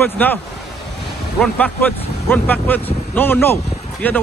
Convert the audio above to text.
Now. Run backwards, run backwards. No, no. The other